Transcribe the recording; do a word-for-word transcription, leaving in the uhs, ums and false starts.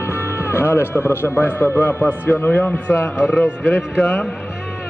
Ależ to, proszę Państwa, była pasjonująca rozgrywka.